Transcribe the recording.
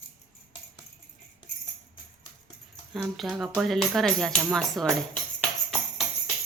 आमच्या आगा पहिले करायच्या अशा मासवाड्या.